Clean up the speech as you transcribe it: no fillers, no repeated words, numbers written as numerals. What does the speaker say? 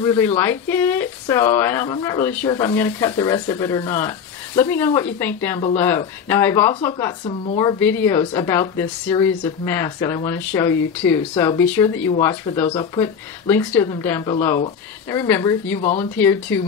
Really like it, so I'm not really sure if I'm going to cut the rest of it or not. Let me know what you think down below. Now, I've also got some more videos about this series of masks that I want to show you too, so be sure that you watch for those. I'll put links to them down below. Now remember, if you volunteered to